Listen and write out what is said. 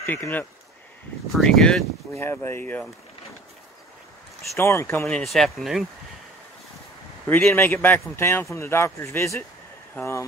Picking up pretty good. We have a storm coming in this afternoon. We didn't make it back from town from the doctor's visit.